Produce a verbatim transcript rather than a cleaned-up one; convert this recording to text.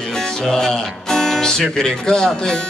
Все перекаты.